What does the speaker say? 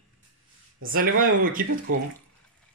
Заливаем его кипятком.